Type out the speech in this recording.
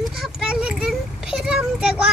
था पहले दिन, फिर हम देखो।